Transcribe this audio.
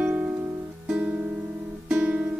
(no speech)